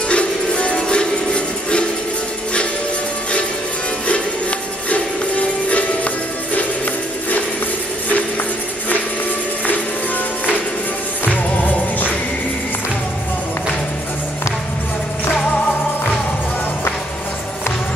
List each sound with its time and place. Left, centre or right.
0.1 s music: left
4.1 s music: left
11.3 s music: left